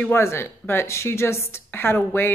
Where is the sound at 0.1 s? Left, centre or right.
Left.